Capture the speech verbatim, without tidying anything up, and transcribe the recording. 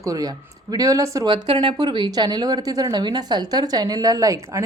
करूया. व्हिडिओला सुरुवात करण्यापूर्वी चॅनेलवरती जर नवीन असाल तर चॅनेलला लाईक आणि